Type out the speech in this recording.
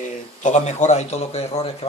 Todas las mejoras y todos los errores que